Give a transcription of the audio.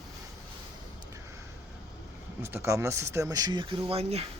Ось така в нас система ще є керування.